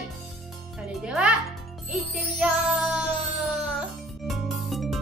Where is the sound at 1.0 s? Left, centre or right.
Centre.